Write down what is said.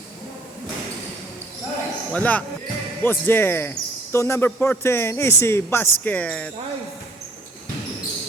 Wala. Boss J. To number 14, easy basket.